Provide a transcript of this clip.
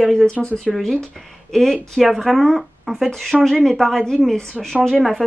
Vulgarisation sociologique et qui a vraiment en fait changé mes paradigmes et changé ma façon.